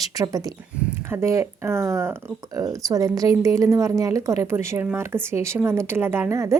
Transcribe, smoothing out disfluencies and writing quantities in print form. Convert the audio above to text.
രാഷ്ട്രപതി. അത് സ്വതന്ത്ര ഇന്ത്യയിലെന്ന് പറഞ്ഞാൽ കുറേ പുരുഷന്മാർക്ക് ശേഷം വന്നിട്ടുള്ളതാണ്. അത്.